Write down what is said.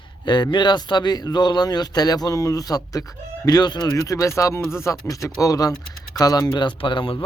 Biraz tabi zorlanıyoruz. Telefonumuzu sattık. Biliyorsunuz YouTube hesabımızı satmıştık. Oradan kalan biraz paramız var.